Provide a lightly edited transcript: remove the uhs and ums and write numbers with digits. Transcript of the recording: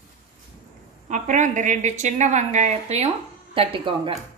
அப்புறம் இந்த 2 சின்ன வெங்காயத்தையும் தட்டிக்கோங்க.